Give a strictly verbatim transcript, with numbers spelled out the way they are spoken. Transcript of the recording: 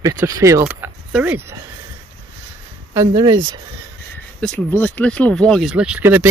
Bit of field. There is. And there is. This little vlog is literally going to be.